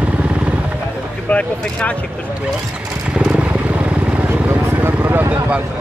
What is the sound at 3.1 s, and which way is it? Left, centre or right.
Vehicle, centre.